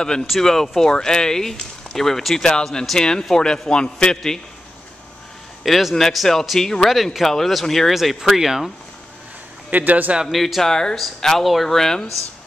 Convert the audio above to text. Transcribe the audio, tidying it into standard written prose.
204A. Here we have a 2010 Ford F-150. It is an XLT, red in color. This one here is a pre-owned. It does have new tires, alloy rims.